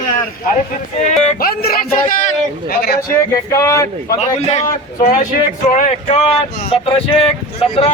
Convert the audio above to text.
अरे 300, 1500, 1551, 1551, 1601, 1651, 1701, 17.